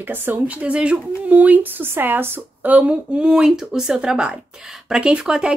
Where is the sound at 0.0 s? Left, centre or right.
Right.